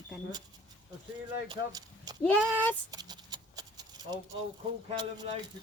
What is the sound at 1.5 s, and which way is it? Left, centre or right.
Speech, centre.